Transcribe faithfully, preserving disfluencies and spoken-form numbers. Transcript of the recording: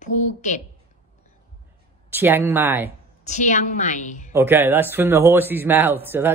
ภูเก็ต Chiang Mai. เชียงใหม่ Okay, that's from the horse's mouth. So that.